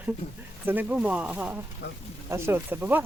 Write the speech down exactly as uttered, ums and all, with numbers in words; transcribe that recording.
Це не бумага. А що це, бумага?